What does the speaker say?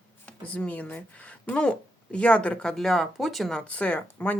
Зміни. Ну, ядерка для Путіна — це